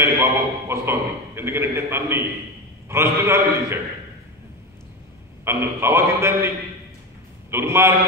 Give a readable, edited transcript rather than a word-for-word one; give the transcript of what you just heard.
కోపం వస్తోంది. ఎందుకంటే తన్ని భ్రష్టుగా చేశాడు, తన్ను సవతి తల్లి దుర్మార్గ.